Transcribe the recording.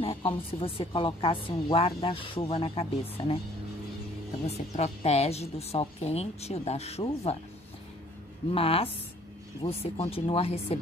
Né? Como se você colocasse um guarda-chuva na cabeça, né? Então, você protege do sol quente ou da chuva, mas você continua recebendo.